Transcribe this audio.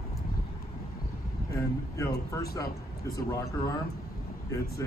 And you know, first up is the rocker arm. It's